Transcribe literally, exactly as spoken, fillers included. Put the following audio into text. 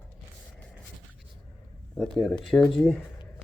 Lakierek siedzi.